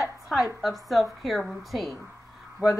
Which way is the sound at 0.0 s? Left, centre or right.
Centre.